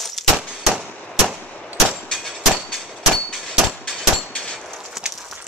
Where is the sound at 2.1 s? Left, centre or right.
Centre.